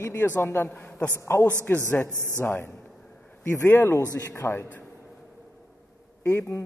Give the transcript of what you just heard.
Sondern das Ausgesetztsein, die Wehrlosigkeit, eben.